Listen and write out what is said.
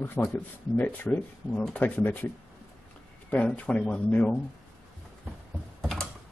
Looks like it's metric. Well, it takes a metric. It's about 21 mil.